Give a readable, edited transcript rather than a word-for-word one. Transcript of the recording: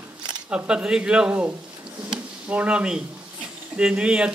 À Patrick Lavaux, mon ami, des nuits à.